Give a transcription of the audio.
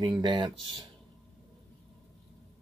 Dance.